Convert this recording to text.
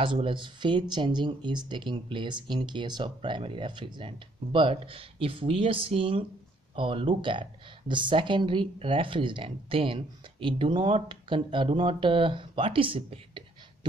As well as phase changing is taking place in case of primary refrigerant. But if we are seeing or look at the secondary refrigerant, then it do not participate to